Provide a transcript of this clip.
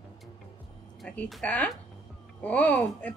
Aquí está. Oh,